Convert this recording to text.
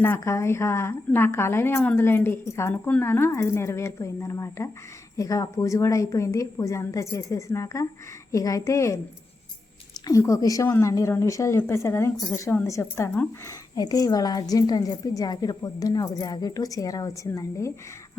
ఇక నా కలనే ఉందిలేండి, ఇక అనుకున్నాను, అది నెరవేరిపోయిందనమాట. ఇక పూజ కూడా అయిపోయింది. పూజ అంతా చేసేసినాక ఇక అయితే ఇంకొక విషయం ఉందండి. రెండు విషయాలు చెప్పేసా కదా, ఇంకొక విషయం ఉంది చెప్తాను. అయితే ఇవాళ అర్జెంట్ అని చెప్పి జాకెట్ పొద్దున్నే ఒక జాకెట్ చీర వచ్చిందండి.